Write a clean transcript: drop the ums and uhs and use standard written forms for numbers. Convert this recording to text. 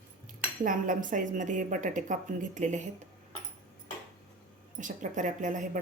लांब लांब साईजमध्ये बटाटे कापून घेतलेले आहेत. अशा प्रकारे आपल्याला हे.